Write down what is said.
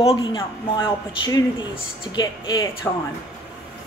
Clogging up my opportunities to get airtime.